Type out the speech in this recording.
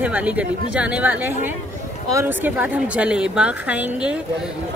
वाली गली भी जाने वाले हैं और उसके बाद हम जलेबा खाएंगे।